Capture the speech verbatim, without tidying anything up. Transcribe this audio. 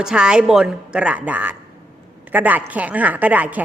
ใช้บนกระดาษ กระดาษแข็งหากระดาษแข็ง